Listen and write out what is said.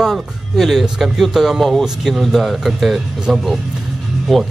Или с компьютера могу скинуть, да, как-то забыл. Вот.